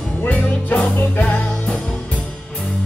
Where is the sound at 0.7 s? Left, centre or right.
Left.